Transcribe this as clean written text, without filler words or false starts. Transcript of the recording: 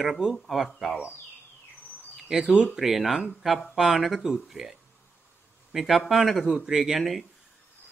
කරපු අවස්ථාවක්. ඒ සූත්‍රය නම් චප්පානක සූත්‍රයයි. මේ චප්පානක සූත්‍රය කියන්නේ